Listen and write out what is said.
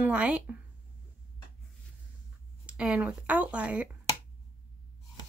Light and without light.